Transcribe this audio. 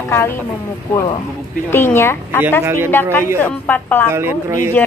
Kali memukul. Buktinya, atas tindakan keempat pelaku.